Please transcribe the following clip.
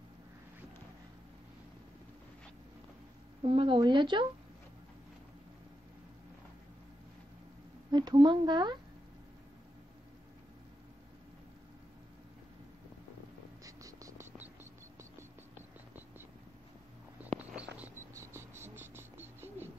엄마가 올려줘? 왜 도망가?